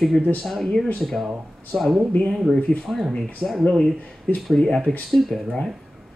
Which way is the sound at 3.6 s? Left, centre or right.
Centre.